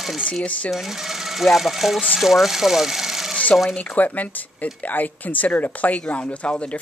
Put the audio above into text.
And see us soon. We have a whole store full of sewing equipment. I consider it a playground with all the different.